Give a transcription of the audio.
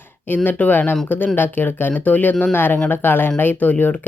എന്നിട്ട് വേണം നമുക്കിത് ഉണ്ടാക്കിയെടുക്കാൻ. തൊലിയൊന്നും നാരങ്ങയുടെ കളയണ്ട, ഈ തൊലിയോട്.